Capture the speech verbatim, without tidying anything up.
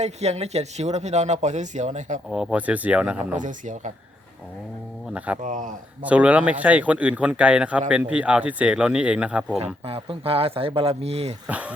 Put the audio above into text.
ล้เคียงและเฉียดฉิวนะพี่น้องนะพอเสียวๆนะครับ โอ้พอเสียวๆนะครับ พอ น้อง เสียวๆครับ โอ้นะครับ ก็มา สรุปแล้วไม่ใช่คนอื่นคนไกลนะครับ เป็นพี่อาวที่เสกเรานี่เองนะครับผม ครับมาพึ่งพาอาศัยบารมี